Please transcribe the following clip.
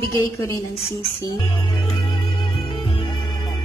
Bigay ko rin ang singsing.